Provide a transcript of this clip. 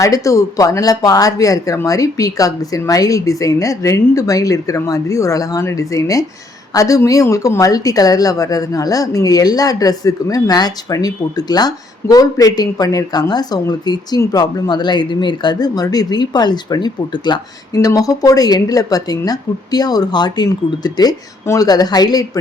அடுத்து நல்லா பார்வையாக இருக்கிற மாதிரி பீகாக் டிசைன், மயில் டிசைனு, ரெண்டு மயில் இருக்கிற மாதிரி ஒரு அழகான டிசைனு. அதுவுமே உங்களுக்கு மல்டி கலரில் வர்றதுனால நீங்கள் எல்லா ட்ரெஸ்ஸுக்குமே மேட்ச் பண்ணி போட்டுக்கலாம். கோல்ட் பிளேட்டிங் பண்ணியிருக்காங்க. ஸோ உங்களுக்கு இச்சிங் ப்ராப்ளம் அதெல்லாம் எதுவுமே இருக்காது. மறுபடியும் ரீபாலிஷ் பண்ணி போட்டுக்கலாம். இந்த முகப்போட எண்டில் பார்த்தீங்கன்னா குட்டியாக ஒரு ஹார்டின் கொடுத்துட்டு உங்களுக்கு அதை ஹைலைட்.